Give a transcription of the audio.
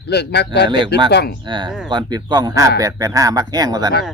เลขมักก่อน เลขมัก ปิดกล้อง ก่อนปิดกล้อง 5885 มักแฮงว่าซั่น มัก